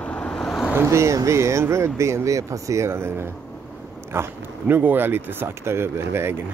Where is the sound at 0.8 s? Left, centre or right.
Right.